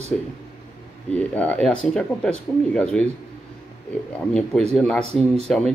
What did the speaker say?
E é assim que acontece comigo. Às vezes, a minha poesia nasce inicialmente.